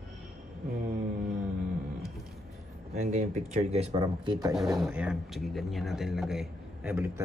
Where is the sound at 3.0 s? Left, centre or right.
Right.